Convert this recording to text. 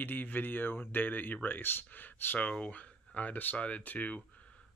Video Data Erase. So I decided to